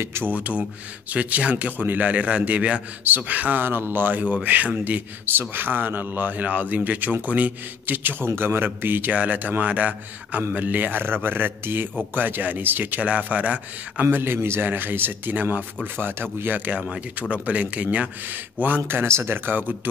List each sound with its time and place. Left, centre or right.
0.0 s speech: right
0.3 s a man's voice: right
14.1 s a man's voice: right
18.9 s a man's voice: right